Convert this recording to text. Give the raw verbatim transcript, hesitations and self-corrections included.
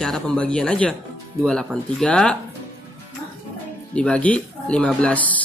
Cara pembagian aja, dua ratus delapan puluh tiga dibagi lima belas.